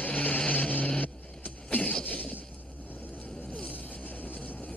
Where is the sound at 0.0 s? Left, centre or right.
Left.